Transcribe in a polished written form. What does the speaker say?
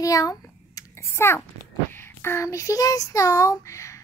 Video. So, if you guys know,